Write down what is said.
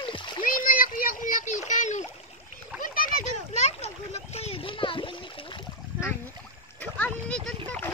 May malaki akong nakita, no. Punta na doon, class. Maghanap kayo doon, ah. Ganito. Ano? Ano nito?